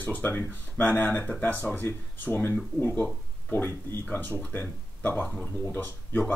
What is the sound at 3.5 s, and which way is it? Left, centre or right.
Speech, left.